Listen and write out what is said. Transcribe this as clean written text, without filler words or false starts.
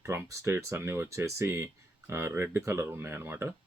Trump states అన్నీ వచ్చేసి red colour ఉన్నాయన్నమాట.